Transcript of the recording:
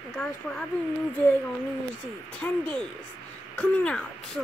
And guys, we're having a new video on New Year's Eve. 10 days coming out. So.